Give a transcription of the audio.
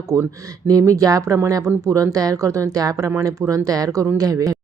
टाकून नेहमी ज्याप्रमाणे आपण पुरण तयार करतो ना त्याप्रमाणे पुरण तयार करून घ्यावे.